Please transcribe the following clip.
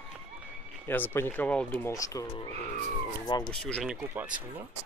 Я запаниковал, думал, что в августе уже не купаться, но.